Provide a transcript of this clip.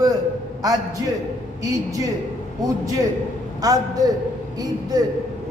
Ajj, ijj, ujj, ad, id.